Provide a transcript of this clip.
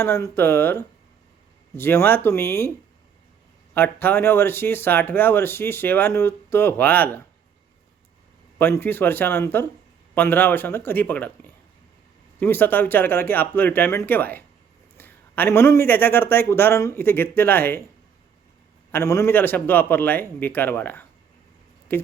नंतर जेव्हा तुम्ही 58व्या वर्षी, 60व्या वर्षी सेवानिवृत्त व्हाल, 25 वर्षानंतर, 15 वर्षानंतर, कधी पकडा तुम्ही, तुम्ही स्वतः विचार करा की आपलं रिटायरमेंट केव्हा आहे. आणि म्हणून मी त्याच्याकरता एक उदाहरण इथे घेतलेलं आहे आणि म्हणून मी त्याला शब्द वापरला आहे बेकारवाडा. की.